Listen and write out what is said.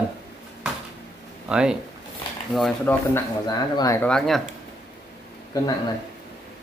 Đấy. Rồi em sẽ đo cân nặng và giá cho con này các bác nhá. Cân nặng này.